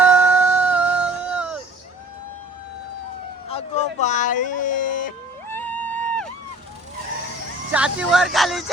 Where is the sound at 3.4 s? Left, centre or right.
Centre.